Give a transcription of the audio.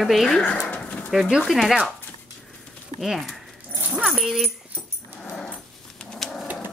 Babies, they're duking it out. Yeah. Come on, babies.